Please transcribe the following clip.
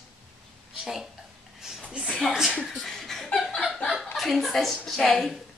Shane. It's not Princess Jane.